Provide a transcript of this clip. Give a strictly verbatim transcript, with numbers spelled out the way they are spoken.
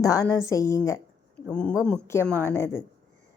தானம் செய்யுங்க, ரொம்ப முக்கியமானது.